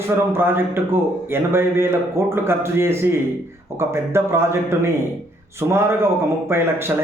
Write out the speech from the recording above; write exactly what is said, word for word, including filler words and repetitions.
కాళేశ్వరం ప్రాజెక్టుకు ఎనభై వేల కోట్లు ఖర్చు చేసి ఒక పెద్ద ప్రాజెక్టుని సుమారుగా ఒక ముప్పై లక్షల.